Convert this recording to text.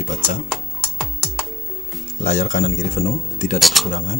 Dibaca. Layar kanan kiri penuh, tidak ada kekurangan.